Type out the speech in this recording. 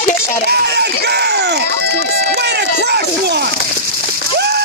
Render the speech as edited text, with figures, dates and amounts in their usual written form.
Shit out of Girl! Way to crush one!